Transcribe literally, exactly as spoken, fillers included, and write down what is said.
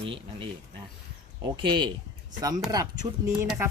นี้นั่นเองนะ โอเคสำหรับชุดนี้นะครับ